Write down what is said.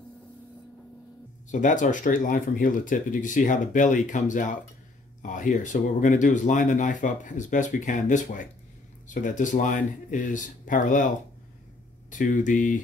So that's our straight line from heel to tip, and you can see how the belly comes out here. So what we're going to do is line the knife up as best we can this way, so that this line is parallel to the